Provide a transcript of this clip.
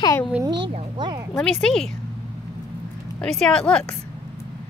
Okay, we need to work. Let me see. Let me see how it looks.